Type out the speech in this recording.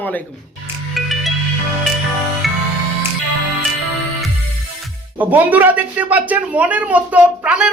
আলাইকুম। বন্ধুরা দেখতে পাচ্ছেন মনের মতো প্রাণের।